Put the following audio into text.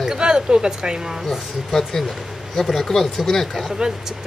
ラックバード効果使います。うわ、スーパー強いんだけど。やっぱラックバード強くないか？ラックバードちょっと。